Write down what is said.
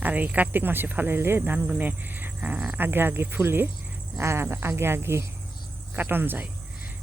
আর এই কার্তিক মাসে ফালাইলে ধানগুনে আগে আগে ফুলে আর আগে আগে কাটন যায়।